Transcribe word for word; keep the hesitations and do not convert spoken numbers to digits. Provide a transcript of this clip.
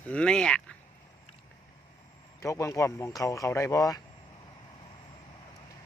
เนี่ย จกเบิ่งความมองเขาเขาได้บ่